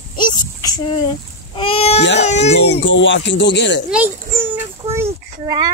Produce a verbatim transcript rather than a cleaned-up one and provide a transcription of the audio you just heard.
It's true. Yeah, go go walk and go get it. Like unicorn crab.